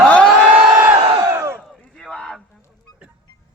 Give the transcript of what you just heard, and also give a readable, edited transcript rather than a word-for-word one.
બીજી વાત.